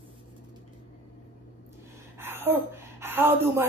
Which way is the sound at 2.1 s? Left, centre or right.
Centre.